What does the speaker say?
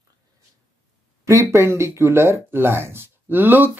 Perpendicular lines. Look.